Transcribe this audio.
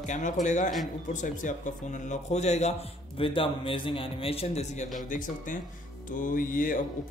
Camera खोलेगा and ऊपर side से आपका फ़ोन अनलॉक हो जाएगा with amazing animation, जैसे कि आप देख सकते हैं। तो ये अब।